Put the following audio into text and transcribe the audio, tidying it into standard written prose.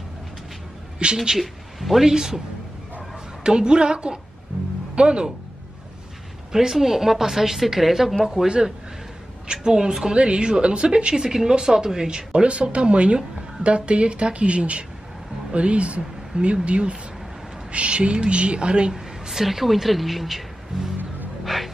Gente, olha isso. Tem um buraco. Mano, parece uma passagem secreta, alguma coisa. Tipo, um esconderijo. Eu não sabia que tinha isso aqui no meu sótão, gente. Olha só o tamanho da teia que tá aqui, gente. Olha isso. Meu Deus. Cheio de aranha. Será que eu entro ali, gente? Ai.